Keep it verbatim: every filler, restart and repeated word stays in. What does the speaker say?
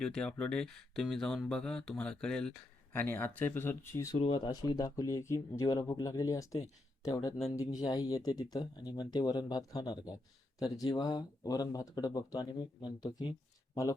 ते अपलोड आहे, तुम्ही जाऊन बघा, तुम्हाला कळेल. आणि आजच्या एपिसोडची सुरुवात अशी दाखवली आहे की जीवाला भूक लागलेली असते, तेवढ्यात नंदिनीची आई येते तिथं आणि म्हणते वरण भात खाणार का? तर जीवा वरण भातकडे बघतो आणि मी म्हणतो की मला.